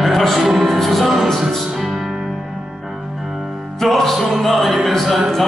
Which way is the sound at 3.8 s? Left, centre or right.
Centre.